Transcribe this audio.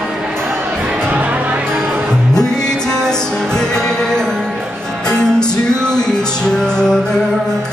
We disappear into each other.